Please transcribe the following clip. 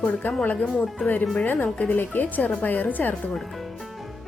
കൊടുക്കാം. മുളക് മൂത്ത് വരുമ്പോൾ നമുക്കിതിലേക്ക് ചെറുപയർ ചേർത്ത് കൊടുക്കാം.